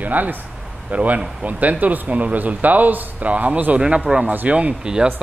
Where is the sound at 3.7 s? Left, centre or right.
Centre.